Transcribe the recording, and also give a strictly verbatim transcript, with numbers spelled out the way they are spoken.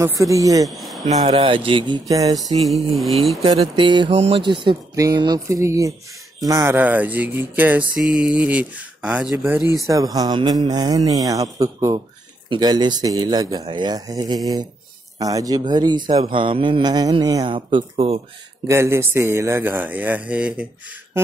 फिर ये नाराजगी कैसी, करते हो मुझसे प्रेम फिर ये नाराजगी कैसी। आज भरी सभा में मैंने आपको गले से लगाया है, आज भरी सभा में मैंने आपको गले से लगाया है।